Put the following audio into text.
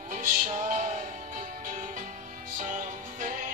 Wish I could do something.